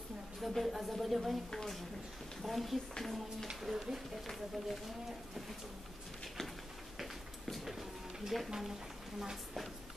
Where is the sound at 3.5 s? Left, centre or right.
Centre.